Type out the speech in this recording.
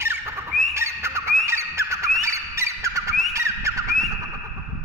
(no speech)